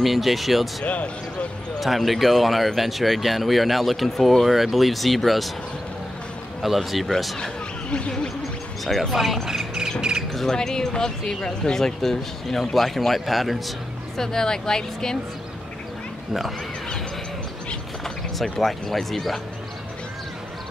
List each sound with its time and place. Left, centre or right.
0.0 s speech: centre
0.8 s speech: left
1.8 s speech: centre
6.6 s speech: centre
8.8 s speech: centre
10.5 s speech: centre
14.1 s speech: centre
18.0 s speech: centre